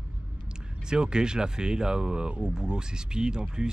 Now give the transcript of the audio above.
C'est ok, je la fais. Là, au boulot, c'est speed en plus.